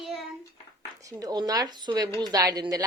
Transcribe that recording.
Şimdi onlar su ve buz derdindeler.